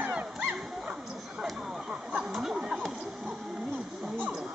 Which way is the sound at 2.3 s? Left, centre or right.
Centre.